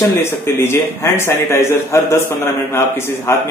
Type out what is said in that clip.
ले सकते लीजिए। हैंड सैनिटाइजर हर 10-15 मिनट में आप किसी हाथ में।